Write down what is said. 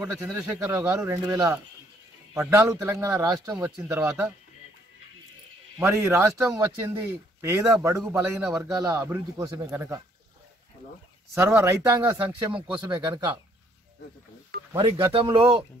చంద్రశేఖరరావు గారు 2014 తెలంగాణ రాష్ట్రం వచ్చిన తర్వాత మరి ఈ రాష్ట్రం వచ్చింది పేద బడుగు బలహీన వర్గాల అభివృద్ధి కోసమే కనుక, సర్వ రైతాంగ సంక్షేమం కోసమే కనుక, మరి గతంలో